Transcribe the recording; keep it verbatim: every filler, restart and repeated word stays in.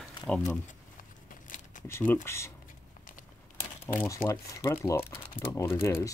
on them, which looks almost like threadlock. I don't know what it is.